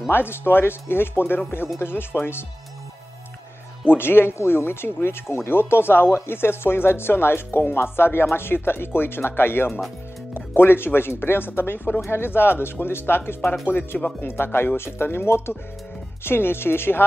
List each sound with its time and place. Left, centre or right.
0.1 s speech: left
3.9 s speech: left
13.7 s speech: left
14.2 s speech: left